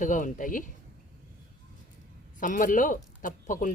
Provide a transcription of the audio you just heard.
ఉంటాయి. సమ్మర్లో తప్పకుండా.